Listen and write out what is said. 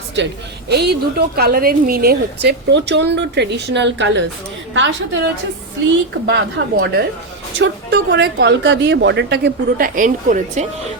এই দুটো কালারের মিলে হচ্ছে প্রচন্ড ট্রেডিশনাল কালার্স। তার সাথে রয়েছে স্লিক বাঁধা বর্ডার, ছোট্ট করে কলকা দিয়ে বর্ডারটাকে পুরোটা এন্ড করেছে।